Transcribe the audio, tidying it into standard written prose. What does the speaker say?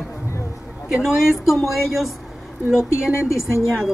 Que no es como ellos lo tienen diseñado.